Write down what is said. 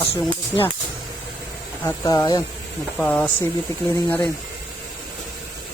Yung leak niya. At ayan, nagpa CVT cleaning na rin.